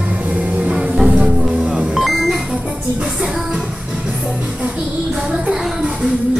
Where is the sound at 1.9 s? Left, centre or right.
Centre.